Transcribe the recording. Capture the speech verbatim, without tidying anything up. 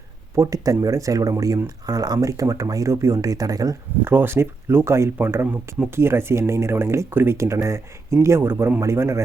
போட்டித்தன்மையுடன் செயல்பட முடியும். ஆனால் அமெரிக்க மற்றும் ஐரோப்பிய ஒன்றிய தடைகள் ரோஸ்நெஃப்ட், லூகாயில் போன்ற முக்கிய ரஷ்ய எண்ணெய் நிறுவனங்களை குறிவைக்கின்றன. இந்தியா ஒருபுறம் மலிவான.